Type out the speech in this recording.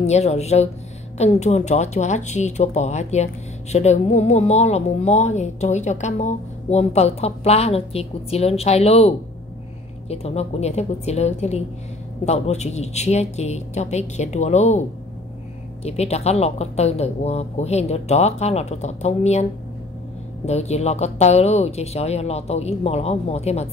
Nhớ rồi rơi ăn chuông chó cho chi cho bỏ hai tia sợ đời mua mua mò là mua mò vậy trời cho cá mò uống bầu thóc lá nó chỉ cũng chỉ lên sai lô chỉ thằng nó cũng nhà thế cũng chỉ lên thế đi đậu đua chỉ gì chia chỉ cho bé khía đùa lô chỉ biết đặt cái lọ có tơ nữa của hên đó chó cá lọ cho tao thông miên đợi chỉ lọ có tơ lô chỉ sợ lọ tàu ít mò lọ mò thêm mà.